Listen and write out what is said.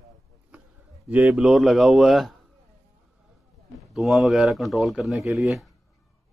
ये ब्लोअर लगा हुआ है धुआं वगैरह कंट्रोल करने के लिए।